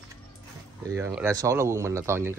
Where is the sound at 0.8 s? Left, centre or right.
Centre.